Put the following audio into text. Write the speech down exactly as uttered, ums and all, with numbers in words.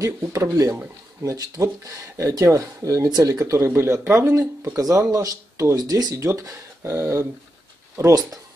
У проблемы. Значит, вот те мицелии, которые были отправлены, показало, что здесь идет э, рост.